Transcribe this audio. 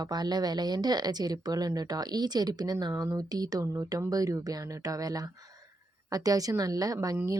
പല വിലേന്റെ ചെരുപ്പുകളുണ്ട് കേട്ടോ. ഈ ചെരുപ്പിന് 499 രൂപയാണ് കേട്ടോ വില. അത്യാവശ്യം നല്ല ഭംഗി.